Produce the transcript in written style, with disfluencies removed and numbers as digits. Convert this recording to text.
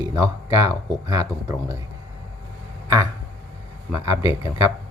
เนาะ965 ตรงๆเลย อ่ะ มาอัปเดตกันครับ